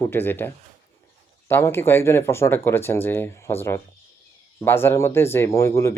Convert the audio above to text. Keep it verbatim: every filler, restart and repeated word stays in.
ফুটে যেটা। তো আমাকে কয়েকজনে প্রশ্নটা করেছেন যে হজরত, বাজারের মধ্যে যে মইগুলো।